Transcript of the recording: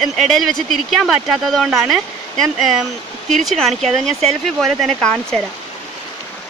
ഇടയിൽ വെച്ച് തിരിക്കാൻ പറ്റാത്തത് കൊണ്ടാണ് ഞാൻ തിരിച്ച് കാണിക്കാതെ ഞാൻ സെൽഫി പോലെ തന്നെ കാണിച്ചു തരാം.